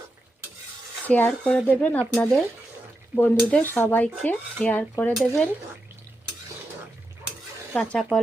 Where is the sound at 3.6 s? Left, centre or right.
Left.